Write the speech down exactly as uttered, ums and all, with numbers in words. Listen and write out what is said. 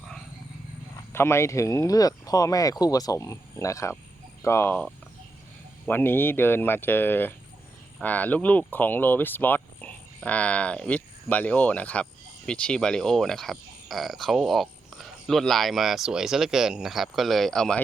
ทำไมถึงเลือกพ่อแม่คู่ผสมนะครับ ก็ วันนี้เดินมาเจอ อ่าลูกๆของโลวิสบอส อ่าวิชบาริโอนะครับวิชชี่บาริโอนะครับ เขาออก ลวดลายมาสวยซะเหลือเกินนะครับ ก็เลยเอามาให้